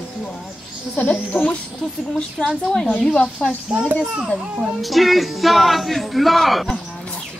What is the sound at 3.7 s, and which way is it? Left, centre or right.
Speech, centre.